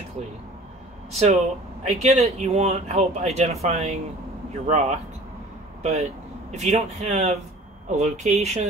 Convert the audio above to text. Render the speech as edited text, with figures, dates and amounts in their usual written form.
So I get it, you want help identifying your rock, but if you don't have a location